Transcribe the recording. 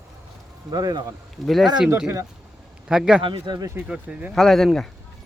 ধরে এখন। বিলাই চিমটি থাক গা। আমি তো বেশি করছি যে। ফালাই দেন গা।